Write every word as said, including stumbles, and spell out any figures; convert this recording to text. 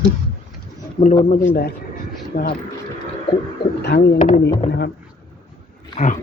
มันโลนมาจังได นะครับ คุคุถังอิหยังอยู่นี่นะครับ อ้าว